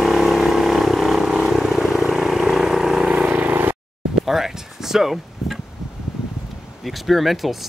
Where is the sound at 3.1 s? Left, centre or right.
Right.